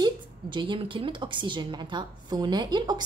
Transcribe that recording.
جاية من كلمة أكسجين، معناتها ثنائي.